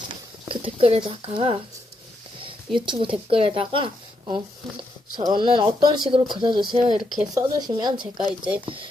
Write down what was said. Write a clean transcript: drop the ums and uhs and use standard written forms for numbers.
그 댓글에다가, 유튜브 댓글에다가 저는 어떤 식으로 그려주세요 이렇게 써주시면 제가 이제.